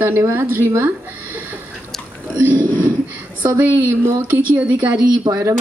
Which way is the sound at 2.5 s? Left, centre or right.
Right.